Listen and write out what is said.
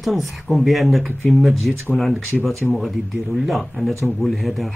تنصحكم بانك فيما تجي تكون عندك شي bâtiment غادي ديرو، لا، أنا تنقول هذا.